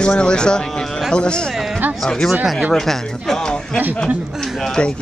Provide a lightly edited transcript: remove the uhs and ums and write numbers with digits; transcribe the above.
You want Alyssa? Alyssa? Oh, give her a pen. Give her a pen. Thank you.